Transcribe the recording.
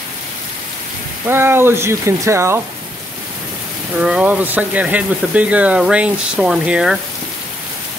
Well, as you can tell, we're all of a sudden get hit with a big rainstorm here.